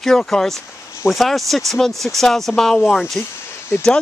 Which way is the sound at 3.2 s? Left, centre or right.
Left.